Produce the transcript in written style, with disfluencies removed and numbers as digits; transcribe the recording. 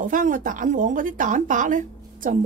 留翻個蛋黃，嗰啲蛋白呢就。